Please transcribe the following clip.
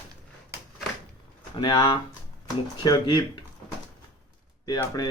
અને આ મુખ્ય ગિફ્ટ તે આપણે.